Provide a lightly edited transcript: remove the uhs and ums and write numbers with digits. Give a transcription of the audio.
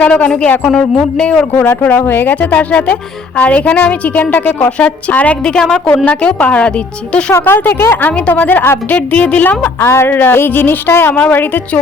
গেল, কেন কি এখন ওর মুড নেই, ওর ঘোরা ঠোরা হয়ে গেছে তার সাথে। আর এখানে আমি চিকেনটাকে কষাচ্ছি, আর একদিকে আমার কন্যাকেও পাহারা দিচ্ছি। তো সকাল থেকে আমি তোমাদের আপডেট দিয়ে দিলাম। আর এই জিনিসটাই আমার বাড়িতে।